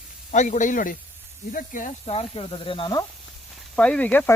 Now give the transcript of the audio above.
ಹಾಗೆ ಕೂಡ ಇಲ್ಲಿ ನೋಡಿ, ಇದಕ್ಕೆ ಸ್ಟಾರ್ ಕೇಳೋದಾದ್ರೆ ನಾನು 5ಗೆ 5.